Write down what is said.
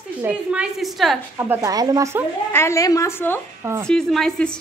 She is my sister. अब बता, yellow मासो। Elle मासो। She is my sister.